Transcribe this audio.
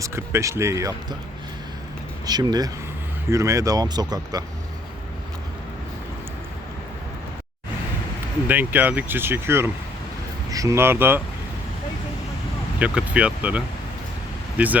45 lei yaptı. Şimdi yürümeye devam sokakta. Denk geldikçe çekiyorum. Şunlar da yakıt fiyatları. Dizel.